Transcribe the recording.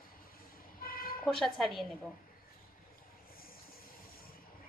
খোসা ছাড়িয়ে নেব।